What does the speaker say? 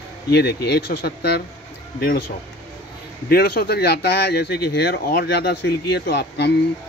ये देखिए 170, 150, 150 तक जाता है। जैसे कि हेयर और ज़्यादा सिल्की है तो आप कम।